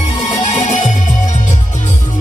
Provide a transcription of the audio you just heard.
(no speech)